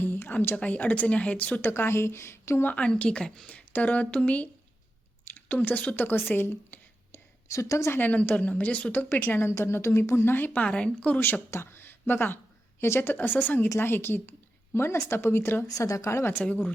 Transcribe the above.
आमच्या काही अडचणी आहेत, सुतक आहे किंवा आणखी काय, तर तुम्ही तुमचं सुतक असेल, सुतक झाल्यानंतरनं म्हणजे सुतक पेटल्यानंतरनं तुम्ही पुन्हा हे पारायण करू शकता. बघा, ह्याच्यात असं सांगितलं आहे की मन असता पवित्र सदाकाळ वाचावे गुरु.